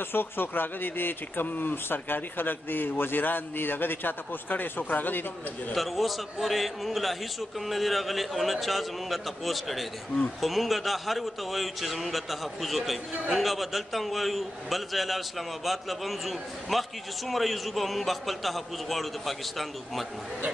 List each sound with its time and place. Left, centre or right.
0.1 s speech: left
5.8 s a man's voice: centre